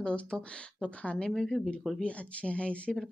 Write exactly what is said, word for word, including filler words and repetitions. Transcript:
दोस्तों तो खाने में भी बिल्कुल भी अच्छे हैं। इसी प्रकार।